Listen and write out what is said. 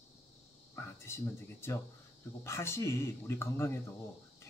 드시면 되겠죠. 그리고 팥이 우리 건강에도